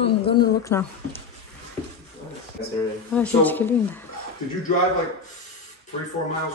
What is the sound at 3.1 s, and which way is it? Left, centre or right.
Speech, centre.